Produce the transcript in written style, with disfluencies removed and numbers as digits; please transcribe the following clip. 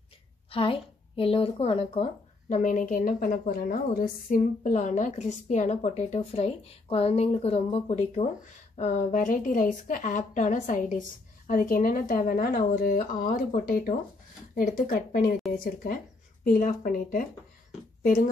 Hi எல்லோருக்கும் வணக்கம். நம்ம இன்றைக்கி என்ன பண்ண போகிறோன்னா, ஒரு சிம்பிளான கிறிஸ்பியான பொட்டேட்டோ ஃப்ரை. குழந்தைங்களுக்கு ரொம்ப பிடிக்கும். வெரைட்டி ரைஸ்க்கு ஆப்டான சைட் டிஷ். அதுக்கு என்னென்ன தேவைன்னா, நான் ஒரு 6 பொட்டேட்டோ எடுத்து கட் பண்ணி வச்சுருக்கேன். பீல் ஆஃப் பண்ணிவிட்டு.